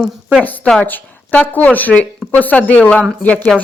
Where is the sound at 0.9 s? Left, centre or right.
Left.